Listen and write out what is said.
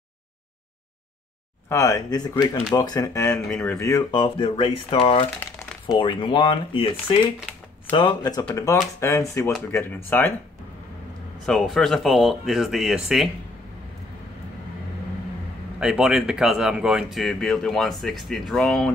Hi, this is a quick unboxing and mini review of the Racerstar 4-in-1 ESC. So let's open the box and see what we get inside. So first of all, this is the ESC. I bought it because I'm going to build a 160 drone.